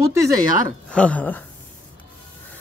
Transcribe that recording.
से यार। हाँ हाँ।